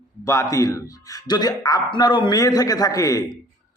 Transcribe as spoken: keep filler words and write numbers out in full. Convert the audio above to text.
বাতিল। যদি আপনারও মেয়ে থেকে থাকে।